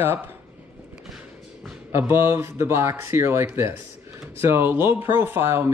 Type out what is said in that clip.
Up above the box here like this. So low profile.